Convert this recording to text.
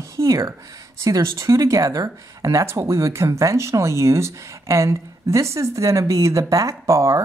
Here. See, there's two together, and that's what we would conventionally use. And this is going to be the back bar.